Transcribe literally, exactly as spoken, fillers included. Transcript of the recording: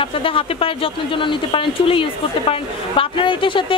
আপনাদের হাতে পায়ের যত্নের জন্য নিতে পারেন, চুলে ইউজ করতে পারেন, বা আপনারা এটার সাথে।